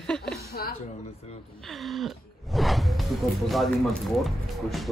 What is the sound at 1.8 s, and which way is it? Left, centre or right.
Speech, centre.